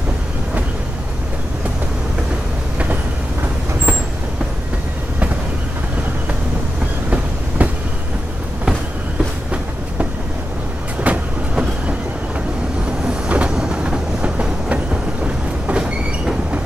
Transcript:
(no speech)